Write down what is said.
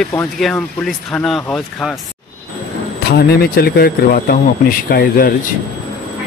पहुंच गए हम पुलिस थाना हौज़ खास। थाने में चलकर करवाता हूं अपनी शिकायत दर्ज।